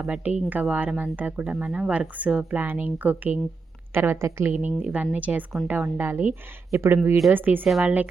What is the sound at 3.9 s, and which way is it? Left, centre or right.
Speech, right.